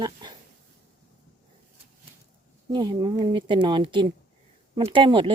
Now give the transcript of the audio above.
เนี่ยเห็นไหมมันมีแต่หนอนกิน มันใกล้หมด